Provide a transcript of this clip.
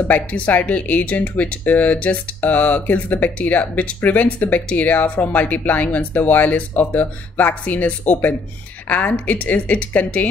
Bactericidal agent which just kills the bacteria, which prevents the bacteria from multiplying once the vial of the vaccine is open. And it contains